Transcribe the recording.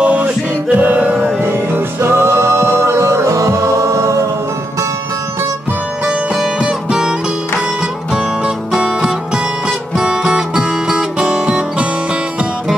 O Chitão e o Chororó.